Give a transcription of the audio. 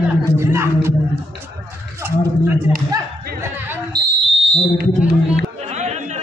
6 புள்ளி. ஒரு வெற்றி புள்ளி.